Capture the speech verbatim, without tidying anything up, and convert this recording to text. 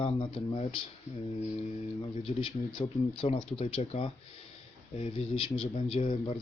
Na ten mecz. No, wiedzieliśmy, co, tu, co nas tutaj czeka. Wiedzieliśmy, że będzie bardzo